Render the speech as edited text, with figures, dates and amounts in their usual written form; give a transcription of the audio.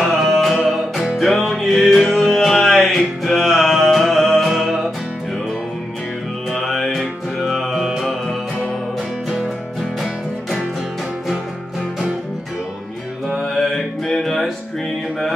Don't you like the, don't you like the, don't you like mint ice cream?